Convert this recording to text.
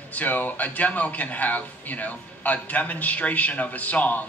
So a demo can have, a demonstration of a song.